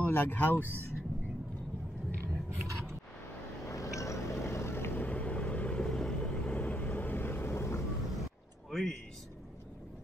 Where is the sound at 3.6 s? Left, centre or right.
Left.